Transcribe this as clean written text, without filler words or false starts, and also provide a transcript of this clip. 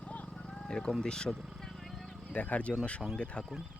এরকম দৃশ্য দেখার জন্য সঙ্গে থাকুন।